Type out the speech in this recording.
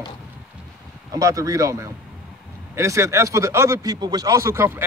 I'm about to read on, man. And it says, as for the other people, which also come from